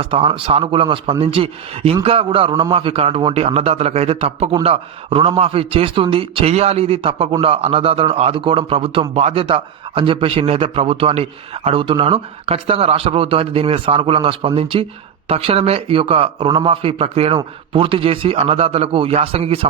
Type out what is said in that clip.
సానుకూలంగా స్పందించి ఇంకా కూడా రుణమాఫీ కానటువంటి అన్నదాతలకైతే తప్పకుండా రుణమాఫీ చేస్తుంది, చెయ్యాలి. ఇది తప్పకుండా అన్నదాతలను ఆదుకోవడం ప్రభుత్వం బాధ్యత అని చెప్పేసి నేనైతే ప్రభుత్వాన్ని అడుగుతున్నాను. ఖచ్చితంగా రాష్ట్ర ప్రభుత్వం అయితే దీని మీద సానుకూలంగా స్పందించి తక్షణమే ఈ యొక్క రుణమాఫీ ప్రక్రియను పూర్తి చేసి అన్నదాతలకు యాసంగికి.